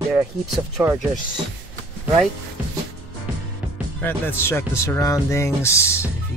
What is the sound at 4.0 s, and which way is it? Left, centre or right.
Speech, centre.